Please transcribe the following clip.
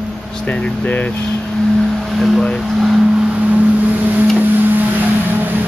Standard dash, headlights.